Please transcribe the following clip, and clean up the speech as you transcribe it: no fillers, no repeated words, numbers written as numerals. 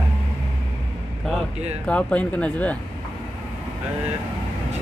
का पहिन के नचबे?